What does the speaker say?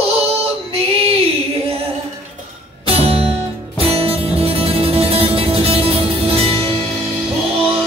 Me.